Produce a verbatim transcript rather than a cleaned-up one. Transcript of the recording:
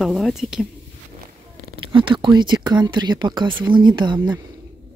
Салатики. А такой декантер я показывала недавно.